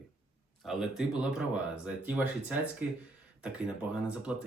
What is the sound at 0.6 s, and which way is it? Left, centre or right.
Speech, centre.